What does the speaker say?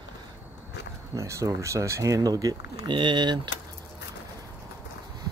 Nice oversized handle get in.